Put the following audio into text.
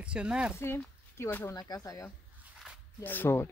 Accionar. Sí, aquí va a ser una casa, ya. Sol.